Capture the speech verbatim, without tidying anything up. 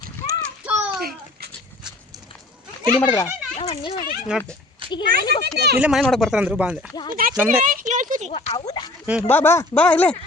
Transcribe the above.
ತಿಂಡಿ ಮಾಡಿದ್ರಾ? ನೋಡ್ತೆ. ಇಲ್ಲೇ ಮನೆ ನೋಡಕ್ ಬರ್ತಾರಂದ್ರು, ಬಾ ಅಂದೆ. ನಮ್ಮದೇ. ಹ್ಞೂ, ಬಾ ಬಾ ಬಾ ಇಲ್ಲೇ.